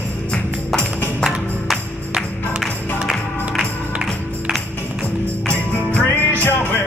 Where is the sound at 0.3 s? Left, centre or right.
Centre.